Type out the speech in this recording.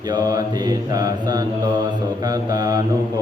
Yo diṭṭhasanto sugatānubodhako,